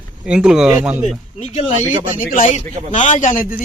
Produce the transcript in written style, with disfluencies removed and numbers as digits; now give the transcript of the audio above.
ಎಂಕುಲು ಮಲ್ಲ. ನಿಖಿಲ್ ನಿಖಿಲ್ ನಾಲ್ ಜನ ಇದ್ದಿದ್ದು.